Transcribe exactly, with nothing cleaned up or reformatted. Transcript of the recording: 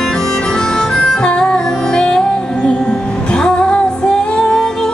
雨に風に。